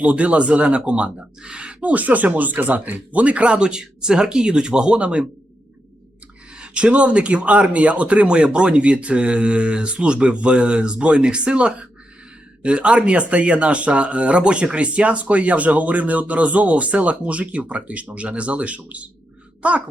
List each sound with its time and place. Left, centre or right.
0.0 s speech: right
1.9 s speech: right
6.5 s speech: right